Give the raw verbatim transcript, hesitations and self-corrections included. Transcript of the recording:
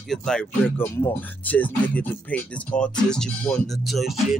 Like rigor mortis, nigga, to paint this artist. You wanna talk shit.